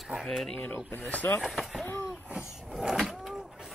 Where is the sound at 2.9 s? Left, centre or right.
Centre.